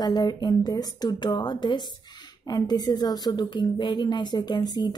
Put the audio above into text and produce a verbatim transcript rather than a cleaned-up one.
Color in this to draw this, and this is also looking very nice. You can see.